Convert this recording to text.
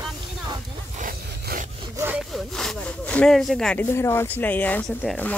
मेरो चाहिँ घाँटी दुखेर अल्छी लागिरहेको छ, त्यही भएर म।